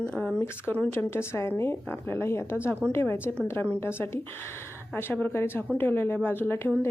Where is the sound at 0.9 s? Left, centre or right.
Left.